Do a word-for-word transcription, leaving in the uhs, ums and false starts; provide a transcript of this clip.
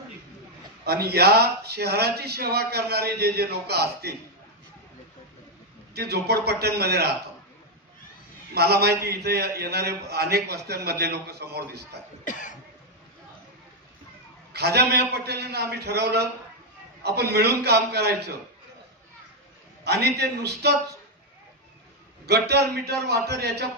आणि या शहराची सेवा करणारे जे जे लोक असतील ते झोपडपट्ट्यांमध्ये राहतात. मला माहिती, इथे येणारे अनेक वस्त्यांमधले लोक समोर दिसतात. खाजा मिया पटेलांना आम्ही ठरवलं, आपण मिळून काम करायचं आणि ते नुसतंच gutter metre water याच्या.